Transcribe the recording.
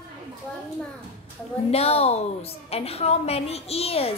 One mouth. Nose. And how many ears?